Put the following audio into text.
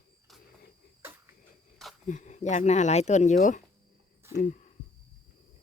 ยางนาหลายต้นอยู่